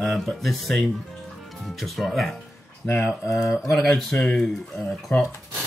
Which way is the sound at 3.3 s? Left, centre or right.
Centre.